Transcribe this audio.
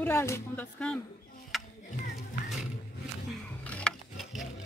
Buraco como tá ficando.